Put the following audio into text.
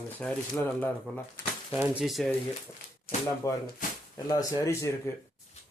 சாரீஸ்லாம் நல்லா இருக்கும்ல. ஃபேன்சி சாரீங்க எல்லாம் பாருங்கள். எல்லா சாரீஸும் இருக்குது.